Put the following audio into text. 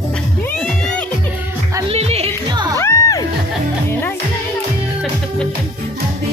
Ang liliit nyo ah. Ayan na, ayan na, ayan na.